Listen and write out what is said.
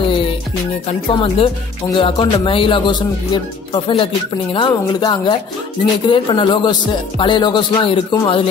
நீங்கள் கன்ஃபார்ம் வந்து உங்கள் அக்கௌண்ட்டில் my லோகோஸ்ன்னு கிரியேட் ப்ரொஃபைலில் கிளிக் பண்ணிங்கன்னா உங்களுக்கு அங்கே நீங்கள் கிரியேட் பண்ண லோகோஸ், பழைய லோகோஸ்லாம் இருக்கும். அதில்.